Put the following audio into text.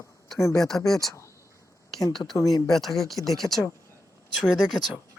তুমি ব্যথা পেয়েছো, কিন্তু তুমি ব্যথাকে কি দেখেছো, ছুঁয়ে দেখেছো?